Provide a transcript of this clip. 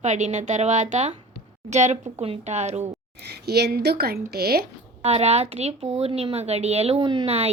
పడిన తర్వాత జరుపుకుంటారు. ఎందుకంటే ఆ రాత్రి పూర్ణిమ గడియలు ఉన్నాయి.